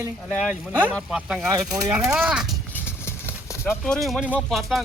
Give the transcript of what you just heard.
અલે આ મને માર પતંગ આવ્યો તો યાર. જતો રહ્યો મને પતંગ.